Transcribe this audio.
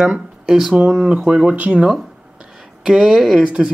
Es un juego chino que si